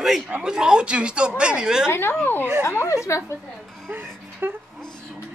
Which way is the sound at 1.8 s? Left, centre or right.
Left.